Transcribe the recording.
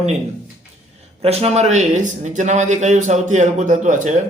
પ્રશ્ન નંબર 20, નીચેનામાંથી કયું સૌથી હલકું તત્વ છે?